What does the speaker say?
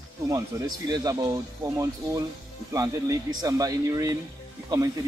2 months. So this field is about 4 months old. We planted late December in the rain. We come into